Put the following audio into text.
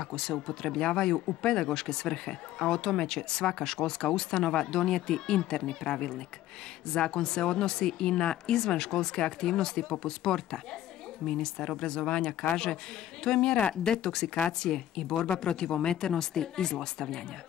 Ako se upotrebljavaju u pedagoške svrhe, a o tome će svaka školska ustanova donijeti interni pravilnik. Zakon se odnosi i na izvanškolske aktivnosti poput sporta. Ministar obrazovanja kaže, to je mjera detoksikacije i borba protiv ometenosti i zlostavljanja.